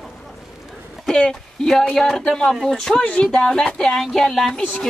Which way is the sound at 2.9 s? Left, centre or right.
Left.